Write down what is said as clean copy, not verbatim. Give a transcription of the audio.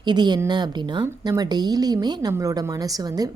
இது என்ன அப்படின்னா, நம்ம டெய்லியுமே நம்மளோட மனசு வந்து